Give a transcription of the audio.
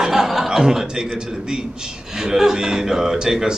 I want to take her to the beach, you know what I mean? Or take her.